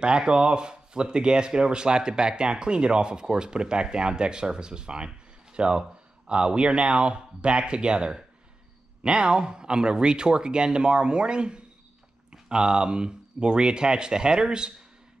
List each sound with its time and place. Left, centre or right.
0.0 s speech: right